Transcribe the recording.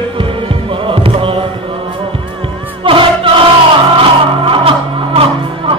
माता।